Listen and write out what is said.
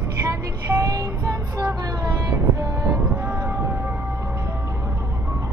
Candy canes and silver lanes aglow.